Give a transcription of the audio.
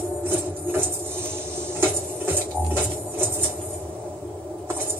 (no speech)